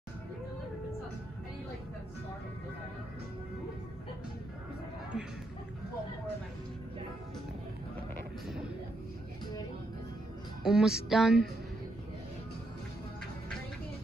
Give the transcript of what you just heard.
Almost done.